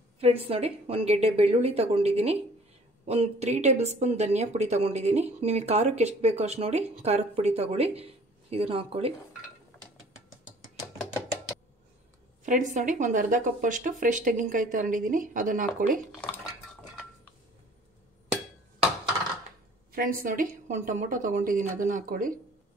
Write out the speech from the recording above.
Friends ನೋಡಿ, ಒಂದು ಗೆಡ್ಡೆ ಬೆಳ್ಳುಳ್ಳಿ ತೊಗೊಂಡಿದ್ದೀನಿ, ಒಂದು 3 ಟೇಬಲ್ ಸ್ಪೂನ್ ಧನಿಯಾ ಪುಡಿ ತೊಗೊಂಡಿದ್ದೀನಿ. ನಿಮಗೆ ಖಾರಕ್ಕೆ ಎಷ್ಟು ಬೇಕೋ ಅಷ್ಟು ನೋಡಿ ಖಾರದ ಪುಡಿ ತೊಗೊಳ್ಳಿ, ಇದನ್ನು ಹಾಕ್ಕೊಳ್ಳಿ. ಫ್ರೆಂಡ್ಸ್ ನೋಡಿ, ಒಂದು ಅರ್ಧ ಕಪ್ಪಷ್ಟು ಫ್ರೆಶ್ ತೆಂಗಿನಕಾಯಿ ತಗೊಂಡಿದ್ದೀನಿ, ಅದನ್ನು ಹಾಕ್ಕೊಳ್ಳಿ. ಫ್ರೆಂಡ್ಸ್ ನೋಡಿ, ಒಂದು ಟೊಮೊಟೊ ತೊಗೊಂಡಿದ್ದೀನಿ, ಅದನ್ನು ಹಾಕ್ಕೊಳ್ಳಿ.